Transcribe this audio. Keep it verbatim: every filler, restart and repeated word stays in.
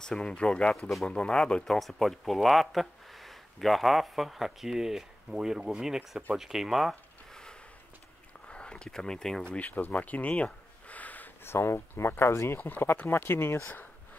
Você não jogar tudo abandonado, então você pode pôr lata, garrafa, aqui é moeiro gomi, né, que você pode queimar. Aqui também tem os lixos das maquininhas. São uma casinha com quatro maquininhas.